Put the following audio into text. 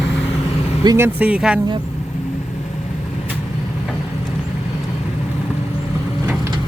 วิ่งกัน 4 คันครับ